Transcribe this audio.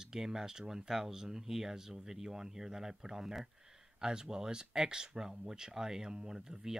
Game Master 1000. He has a video on here that I put on there, as well as XRealm, which I am one of the